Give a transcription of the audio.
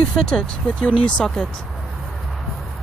You fit it with your new socket?